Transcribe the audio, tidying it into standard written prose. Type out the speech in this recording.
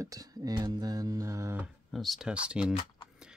And then I was testing.